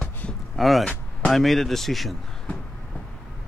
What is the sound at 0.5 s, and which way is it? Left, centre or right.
Speech, centre.